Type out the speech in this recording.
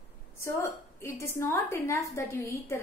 So it is not enough that you eat the